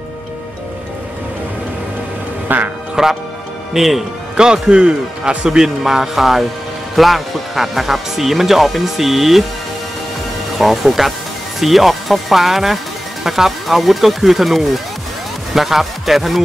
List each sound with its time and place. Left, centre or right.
2.4 s music: right
3.0 s a man's voice: centre
4.4 s a man's voice: centre
10.6 s speech: centre